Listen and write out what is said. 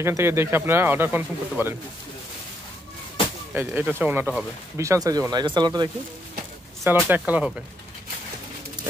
এখান থেকে দেখে আপনারা অর্ডার কনফার্ম করতে পারেন। এই এটা হচ্ছে ওনাটা হবে, বিশাল সাইজের ওনা। এটা স্যালোয়ারটা দেখি, স্যালোয়ারটা এক কালার হবে।